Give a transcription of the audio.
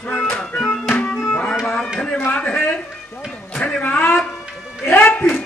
बार बार धन्यवाद है, धन्यवाद।